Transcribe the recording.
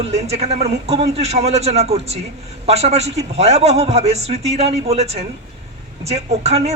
বললেন, যেখানে আমরা মুখ্যমন্ত্রীর সমালোচনা করছি, পাশাপাশি কি ভয়াবহভাবে স্মৃতি ইরানি বলেছেন যে ওখানে।